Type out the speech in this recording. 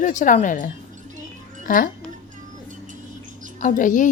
လို့ခြေထောက်နဲ့လဲဟမ်ဟုတ်တယ်ရေ။